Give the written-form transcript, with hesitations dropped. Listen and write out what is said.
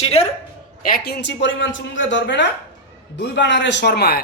শিটের 1 ইঞ্চি পরিমাণ চুমুকে ধরবে না, দুই বানারের শর্মায়।